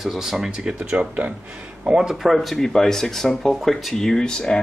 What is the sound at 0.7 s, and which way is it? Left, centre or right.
Speech, right.